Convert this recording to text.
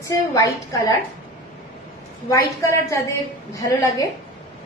White colour, white colour যাদের ভালো লাগে।